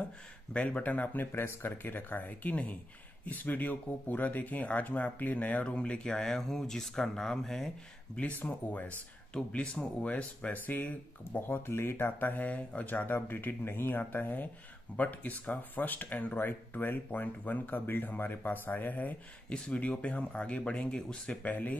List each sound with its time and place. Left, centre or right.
0.5 s speech: left
1.2 s speech: left
6.1 s speech: centre
8.2 s speech: left
10.7 s speech: left
12.2 s speech: left
19.5 s speech: centre
21.3 s speech: left